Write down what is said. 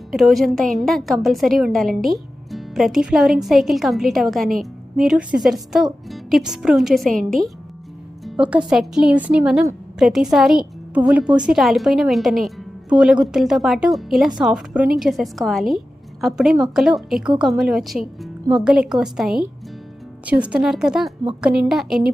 రోజంతా ఎండ కంపల్సరీ ఉండాలండి. ప్రతి flowering cycle complete అవ్వగానే మీరు సిజర్స్తో టిప్స్ ప్రూన్ చేసేయండి. ఒక సెట్ లీవ్స్ని మనం ప్రతిసారి పువ్వులు పూసి రాలిపోయిన వెంటనే పూల గుత్తులతో పాటు ఇలా సాఫ్ట్ ప్రూనింగ్ చేసేసుకోవాలి. అప్పుడే మొక్కలో ఎక్కువ కొమ్మలు వచ్చి మొగ్గలు ఎక్కువ వస్తాయి. చూస్తున్నారు కదా, మొక్క నిండా ఎన్ని